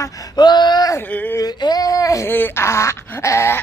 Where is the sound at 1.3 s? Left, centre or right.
Left.